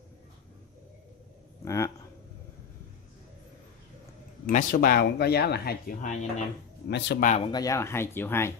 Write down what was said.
Đó. Máy số 3 vẫn có giá là 2,2 triệu nha anh em. Máy số 3 vẫn có giá là 2,2 triệu.